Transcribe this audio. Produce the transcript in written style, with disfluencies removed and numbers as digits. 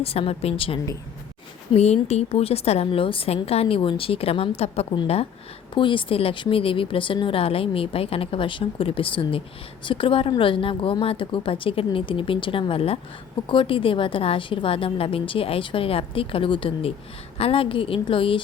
సమర్పించండి. మీ ఇంటి పూజ స్థలంలో శంఖాన్ని ఉంచి క్రమం తప్పకుండా పూజిస్తే లక్ష్మీదేవి ప్రసన్నురాలై మీపై కనకవర్షం కురిపిస్తుంది. శుక్రవారం రోజున గోమాతకు పచ్చిగడ్డిని తినిపించడం వల్ల ముక్కోటి దేవతల ఆశీర్వాదం లభించి ఐశ్వర్యప్రాప్తి కలుగుతుంది. అలాగే ఇంట్లో.